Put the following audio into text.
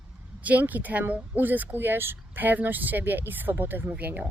Dzięki temu uzyskujesz pewność siebie i swobodę w mówieniu.